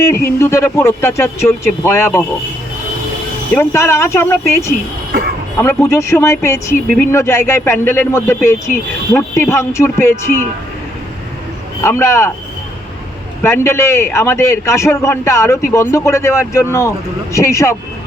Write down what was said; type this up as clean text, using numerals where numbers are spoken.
হিন্দুদের ওপর অত্যাচার চলছে ভয়াবহ, এবং তার আঁচ আমরা পেয়েছি। আমরা পুজোর সময় পেয়েছি, বিভিন্ন জায়গায় প্যান্ডেলের মধ্যে পেয়েছি, মূর্তি ভাঙচুর পেয়েছি। আমরা প্যান্ডেলে আমাদের কাসর ঘন্টা আরতি বন্ধ করে দেওয়ার জন্য সেই সব।